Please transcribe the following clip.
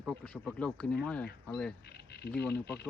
Поки що покльовки немає, але діло не в покльовці.